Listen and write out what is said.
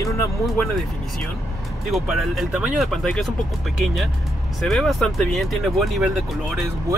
Tiene una muy buena definición. Digo, para el tamaño de pantalla, que es un poco pequeña, se ve bastante bien, tiene buen nivel de colores,